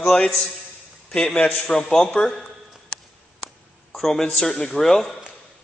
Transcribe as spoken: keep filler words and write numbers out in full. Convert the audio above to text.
Lights, paint matched front bumper, chrome insert in the grill.